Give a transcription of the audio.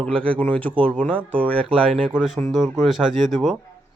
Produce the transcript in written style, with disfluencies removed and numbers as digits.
ওগুলোকে কোনো কিছু করবো না, তো এক লাইনে করে সুন্দর করে সাজিয়ে দেবো।